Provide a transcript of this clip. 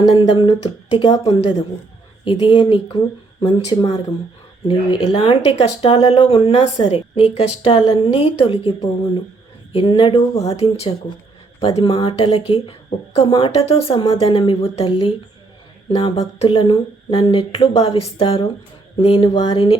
ఆనందంను తృప్తిగా పొందెదవు. ఇదియే నీకు మంచి మార్గము. నీవు ఎలాంటి కష్టాలలో ఉన్నా సరే నీ కష్టాలన్నీ తొలగిపోవును. ఎన్నడూ వాదించకు. 10 మాటలకి ఒక్క మాటతో సమాధానమివ్వు తల్లి. నా భక్తులను నన్నెట్లు భావిస్తారో నేను వారిని.